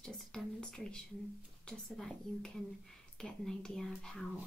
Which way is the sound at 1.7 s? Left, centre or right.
Centre.